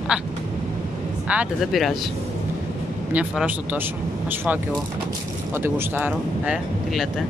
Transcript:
Α, άντε, δεν πειράζει. Μια φορά στο τόσο. Ας φάω κι εγώ ό,τι γουστάρω. Τι λέτε.